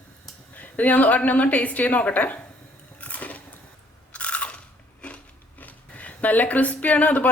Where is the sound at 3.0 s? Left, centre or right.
Left.